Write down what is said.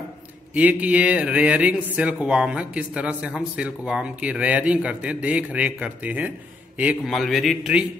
एक ये rearing silk worm है, किस तरह से हम सिल्क वार्म की रेयरिंग करते हैं, देख रेख करते हैं। एक मलबेरी ट्री।